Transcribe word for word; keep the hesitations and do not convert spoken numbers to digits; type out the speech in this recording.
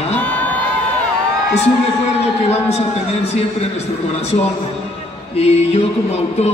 Es un recuerdo que vamos a tener siempre en nuestro corazón y yo como autor.